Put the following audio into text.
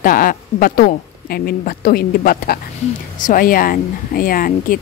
Bato. I mean bato, hindi bata. So ayan.